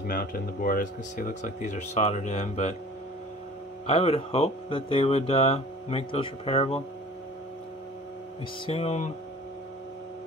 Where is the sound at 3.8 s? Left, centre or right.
Left.